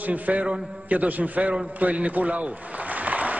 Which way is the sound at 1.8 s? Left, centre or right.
Right.